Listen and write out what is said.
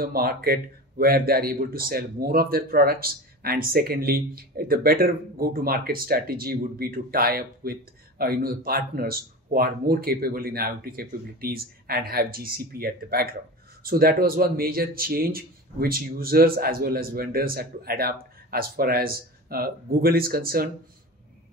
The market where they are able to sell more of their products. And secondly, the better go-to-market strategy would be to tie up with the partners who are more capable in IoT capabilities and have GCP at the background. So that was one major change which users as well as vendors had to adapt as far as Google is concerned.